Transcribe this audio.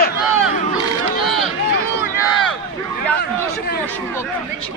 Я дуже прошу, хлопці, не.